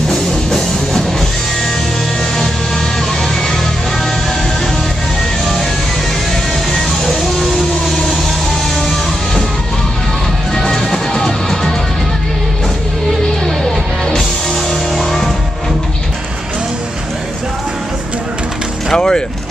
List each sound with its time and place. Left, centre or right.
7.1 s music: centre
10.7 s music: centre
18.9 s vehicle: centre